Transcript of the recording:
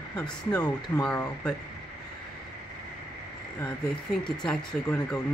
of snow tomorrow, but they think it's actually going to go